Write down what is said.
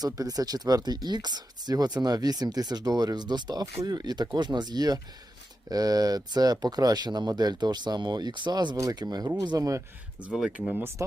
554X, його ціна 8 тисяч доларів з доставкою. І також у нас є це покращена модель того ж самого X з великими грузами, з великими мостами.